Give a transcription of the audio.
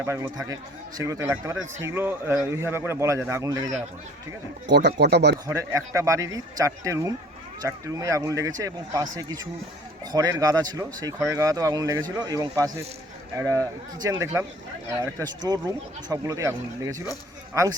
ব্যাপারগুলো থাকে সেগুলোতে লাগতে পারে। সেগুলো ওইভাবে করে বলা যায় না আগুন লেগে যাওয়ার পর, ঠিক আছে। কটা কটা বাড়ি? ঘরে একটা বাড়িরই চারটে রুম, চারটে রুমে আগুন লেগেছে এবং পাশে কিছু খড়ের গাদা ছিল, সেই খড়ের গাদাতেও আগুন লেগেছিলো এবং পাশে একটা কিচেন দেখলাম আর একটা স্টোর রুম, সবগুলোতেই আগুন লেগেছিলো। আংশিক।